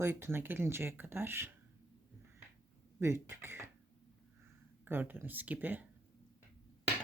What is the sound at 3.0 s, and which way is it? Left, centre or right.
Speech, centre.